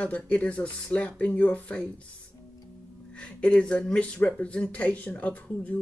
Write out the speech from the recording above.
It is a slap in your face. It is a misrepresentation of who you